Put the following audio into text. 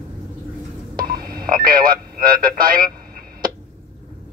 Okay, what the time?